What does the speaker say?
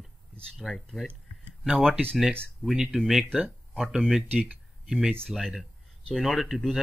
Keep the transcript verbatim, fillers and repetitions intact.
It's right, right? Now what is next? We need to make the automatic image slider. So in order to do that,